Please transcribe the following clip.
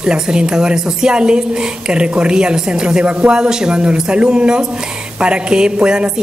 Las orientadoras sociales que recorría los centros de evacuados llevando a los alumnos para que puedan asistir.